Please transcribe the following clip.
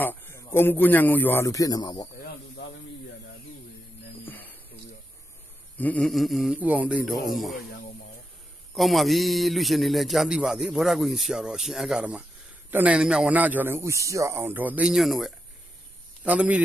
ကိုမူကိုညံကိုရွာလူဖြစ်နေမှာပေါ့ ဒါကြောင့်သူသားသမီးတွေကဒါသူ့ဝေနေမိမှာဆိုပြီးတော့ ဥအောင်သိန်းတော့အောင်ပါ ရန်ကုန်မှာပေါ့ ကောင်းပါပြီ။ လူရှင်တွေလည်းကြားသိပါသည်။ ဗုဒ္ဓဂုဏ်ဆရာတော်ရှင်အက္ခရမတနိုင်သမျှဝနာကျော်လည်းဥရှော့အောင်ဒေါ်သိန်းညွန့်တို့ရဲ့သားသမီး။